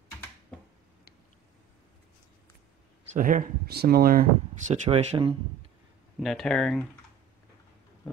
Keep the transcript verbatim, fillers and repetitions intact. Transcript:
So here, similar situation, no tearing.